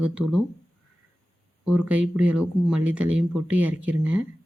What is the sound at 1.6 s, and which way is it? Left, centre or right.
Speech, centre.